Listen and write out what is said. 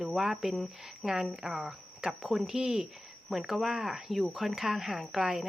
รือว่าเป็นงาน กับคนที่เหมือนกับว่าอยู่ค่อนข้างห่างไกล